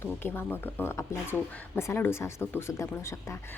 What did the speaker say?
किंवा मग आपला जो मसाला डोसा असतो तो सुद्धा बनवू शकता.